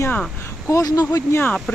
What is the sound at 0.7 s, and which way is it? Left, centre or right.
Speech, left.